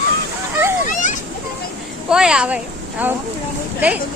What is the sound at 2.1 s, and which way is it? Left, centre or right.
Speech, centre.